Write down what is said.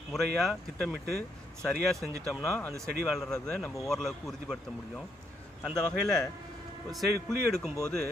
முறையாக திட்டமிட்டு சரியாக செஞ்சிட்டோம்னா அந்த செடி வளர்கிறத நம்ம ஓரளவுக்கு உறுதிப்படுத்த முடியும். அந்த வகையில் செடி குழி எடுக்கும்போது.